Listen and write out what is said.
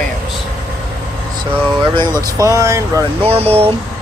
Amps. So everything looks fine, running normal.